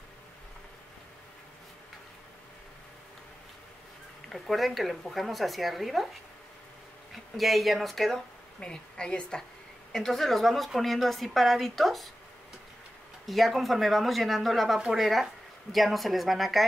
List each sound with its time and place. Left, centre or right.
4.3 s a woman's voice: centre
7.3 s a woman's voice: centre
8.5 s a woman's voice: centre
9.9 s a woman's voice: centre
13.3 s a woman's voice: centre